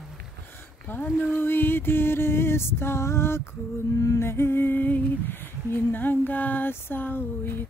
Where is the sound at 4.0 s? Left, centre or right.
Left.